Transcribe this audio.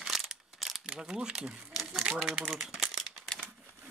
Заглушки, которые будут.